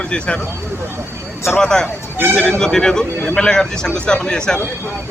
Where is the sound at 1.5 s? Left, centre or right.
Centre.